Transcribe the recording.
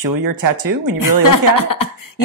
Peculiar tattoo when you really look at it.